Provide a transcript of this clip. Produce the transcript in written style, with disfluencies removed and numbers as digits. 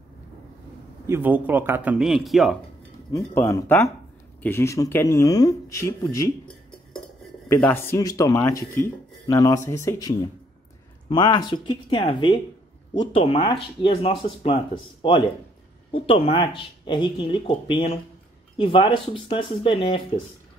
E vou colocar também aqui, ó, um pano, tá? Porque a gente não quer nenhum tipo de pedacinho de tomate aqui na nossa receitinha. Márcio, o que que tem a ver o tomate e as nossas plantas? Olha, o tomate é rico em licopeno e várias substâncias benéficas.